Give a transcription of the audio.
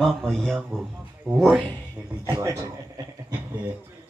Mama yangu. We. Nilijua tu.